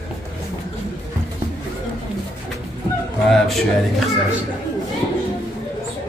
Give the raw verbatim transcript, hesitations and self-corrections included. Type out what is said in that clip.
آه بشوية عليك أختي.